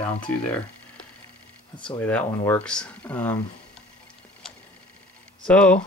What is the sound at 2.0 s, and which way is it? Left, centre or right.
Speech, centre.